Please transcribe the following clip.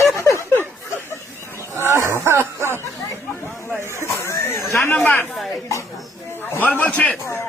4 নম্বর বল বলছে।